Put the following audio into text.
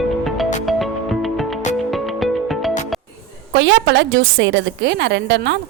கொய்யாப்பழ juice செய்கிறதுக்கு நான் ரெண்டெண்ணா.